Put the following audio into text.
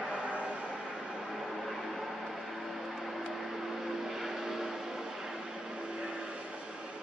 (no speech)